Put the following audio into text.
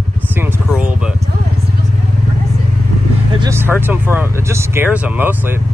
Seems cruel, but it does. It feels kind of aggressive. It just hurts them for, it just scares them mostly.